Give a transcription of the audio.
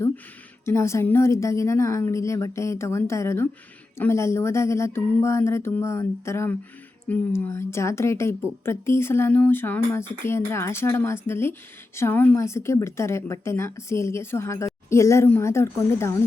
ನಾವು ಸಣ್ಣವರಿದ್ದಾಗಿಂದ ಆ ಅಂಗಡಿಲೇ ಬಟ್ಟೆ ತೊಗೊತಾ ಇರೋದು. ಆಮೇಲೆ ಅಲ್ಲಿ ಹೋದಾಗೆಲ್ಲ ತುಂಬ ಅಂದರೆ ತುಂಬ ಒಂಥರ ಜಾತ್ರೆ ಟೈಪು. ಪ್ರತಿ ಸಲವೂ ಶ್ರಾವಣ ಮಾಸಕ್ಕೆ, ಅಂದರೆ ಆಷಾಢ ಮಾಸದಲ್ಲಿ ಶ್ರಾವಣ ಮಾಸಕ್ಕೆ ಬಿಡ್ತಾರೆ ಬಟ್ಟೆನ ಸೇಲ್ಗೆ. ಸೊ ಹಾಗಾಗಿ ಎಲ್ಲರೂ ಮಾತಾಡಿಕೊಂಡು ದಾವಣಗೆರೆ.